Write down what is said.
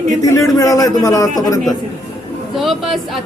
किती लीड मिळालाय तुम्हाला आतापर्यंत? जवळपास.